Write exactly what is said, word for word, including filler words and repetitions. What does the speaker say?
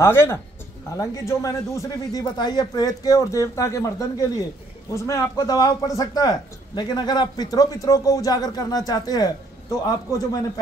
आ गए ना। हालांकि जो मैंने दूसरी विधि बताई है प्रेत के और देवता के मर्दन के लिए, उसमें आपको दबाव पड़ सकता है, लेकिन अगर आप पितरों पितरों को उजागर करना चाहते हैं तो आपको जो मैंने।